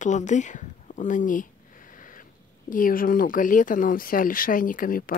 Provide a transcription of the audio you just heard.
Плоды на ней. Ей уже много лет, она вся лишайниками.